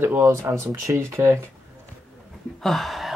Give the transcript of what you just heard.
It was, and some cheesecake.